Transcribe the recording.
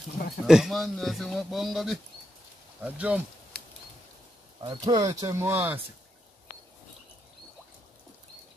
No man, I see what bongo be. I jump. I perch him once.